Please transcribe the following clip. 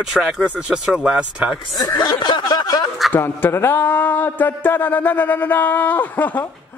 Track list, it's just her last text. Dun, da, da, da, da, da, da, da, da, da, da.